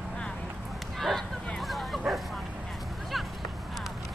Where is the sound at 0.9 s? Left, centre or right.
Centre.